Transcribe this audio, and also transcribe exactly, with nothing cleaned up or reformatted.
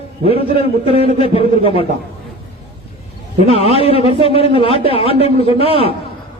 Original முத்தரையனுக்கே பிறந்திருக்க மாட்டான். ஏன்னா ஆயிரம் வருஷம் மாதிரி இந்த நாட்டை ஆண்டோம்னு சொன்னா.